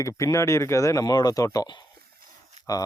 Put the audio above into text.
இதுக்கு பின்னாடி இருக்கிறதே நம்மளோட தோட்டம்.